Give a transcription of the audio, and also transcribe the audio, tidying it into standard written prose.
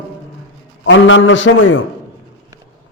অন্যান্য সময়ও।